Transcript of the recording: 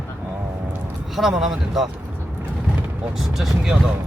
하나만 하면 된다. 진짜 신기하다.